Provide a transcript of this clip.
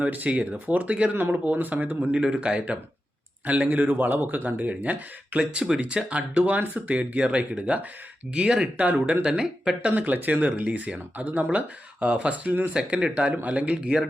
ചെയ്യരുത്. ഫോർത്ത് ഗിയറിൽ നമ്മൾ പോകുന്ന സമയത്ത് മുന്നിലൊരു കയറ്റം അല്ലെങ്കിൽ ഒരു വളവൊക്കെ കണ്ടു കഴിഞ്ഞാൽ ക്ലച്ച് പിടിച്ച് അഡ്വാൻസ് തേർഡ് ഗിയറിലേക്ക് ഇടുക. ഗിയർ ഇട്ടാൽ ഉടൻ തന്നെ പെട്ടെന്ന് ക്ലച്ചിൽ നിന്ന് റിലീസ് ചെയ്യണം. അത് നമ്മൾ ഫസ്റ്റിൽ നിന്ന് സെക്കൻഡ് ഇട്ടാലും അല്ലെങ്കിൽ ഗിയർ